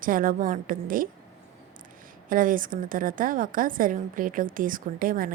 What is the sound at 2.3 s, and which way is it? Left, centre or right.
A woman's voice, right.